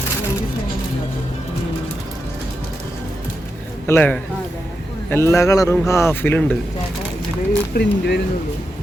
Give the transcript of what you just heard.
അല്ലേ? എല്ലാ കളറും ഹാഫിലുണ്ട്. പ്രിന്റ് വരുന്നുള്ളൂ.